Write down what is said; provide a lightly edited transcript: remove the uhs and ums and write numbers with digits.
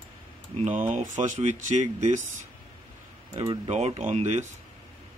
Now first we check this. I have a dot on this.